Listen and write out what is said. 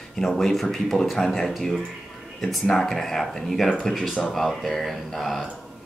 Wait for people to contact you. It's not going to happen. You got to put yourself out there and